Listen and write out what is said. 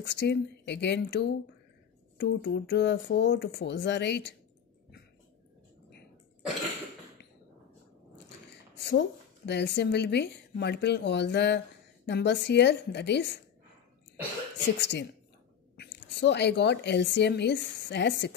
16, again 2, 2, 2, 2 are 4, 2 4 are 8. So the LCM will be multiplying all the numbers here, that is 16. So I got LCM is as 16.